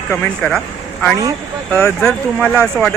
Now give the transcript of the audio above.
Comment करा. आणि जर तुम्हाला असं वाटत